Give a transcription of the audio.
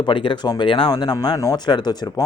படிக்கிறதுக்கு சோம்பேறி. ஏன்னா வந்து நம்ம நோட்ஸில் எடுத்து வச்சிருப்போம்.